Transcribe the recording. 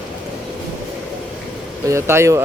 Kaya tayo.